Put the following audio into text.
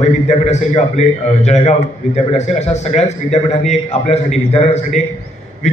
विद्यापीठ असेल किंवा आपले जळगाव विद्यापीठ असेल, अशा सगळ्याच विद्यापीठांनी एक आपल्यासाठी, विद्यार्थ्यांसाठी एक.